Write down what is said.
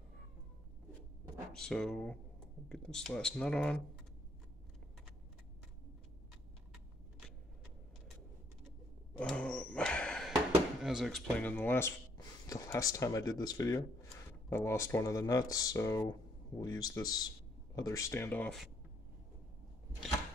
So we'll get this last nut on. As I explained in the last time I did this video, I lost one of the nuts, so we'll use this other standoff.